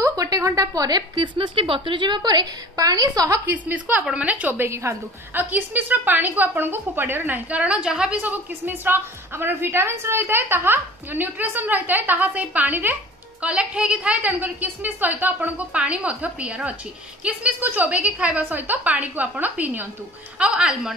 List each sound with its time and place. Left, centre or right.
0.0 s a woman's voice: right
3.4 s a woman's voice: right
4.6 s a woman's voice: right
5.4 s a woman's voice: right
8.2 s a woman's voice: right
13.4 s a woman's voice: centre